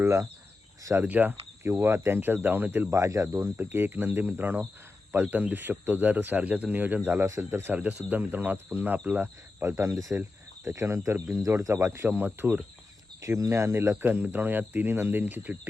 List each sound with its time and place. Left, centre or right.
0.0 s speech: right
1.0 s speech: right
1.6 s speech: right
2.9 s speech: right
3.6 s speech: right
7.3 s speech: right
7.6 s speech: right
9.6 s speech: right
9.9 s speech: right
10.2 s speech: right
12.0 s speech: right
13.9 s speech: right